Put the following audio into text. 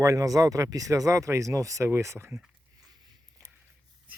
Буквально завтра, післязавтра і знов все висохне.